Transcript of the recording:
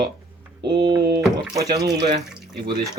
О, потягнули, і водичка.